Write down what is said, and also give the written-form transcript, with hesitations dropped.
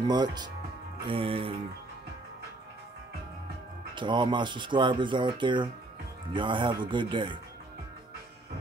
Much. And to all my subscribers out there, y'all have a good day.